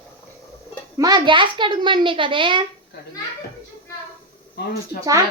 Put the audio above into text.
మా గ్యాస్ కడుగుమండి కదే. అవును.